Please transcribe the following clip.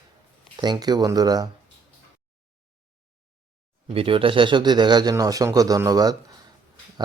Thank you বন্ধুরা, ভিডিওটা শেষ অবধি দেখার জন্য অসংখ্য ধন্যবাদ।